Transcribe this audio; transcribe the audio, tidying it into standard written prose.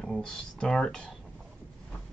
We'll start.